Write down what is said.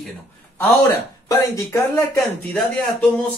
Ahora, para indicar la cantidad de átomos